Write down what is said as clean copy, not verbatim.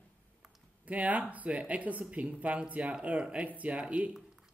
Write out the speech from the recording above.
OK 啊，所以 x 平方加2x 加1。